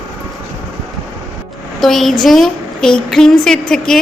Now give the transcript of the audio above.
তো এই যে এই ক্রিম সেট থেকে।